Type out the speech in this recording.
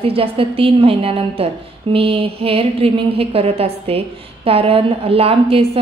जास्तीत जास्त 3 महिन्यानंतर मी हेअर ट्रिमिंग हे करत असते, कारण लांब केस.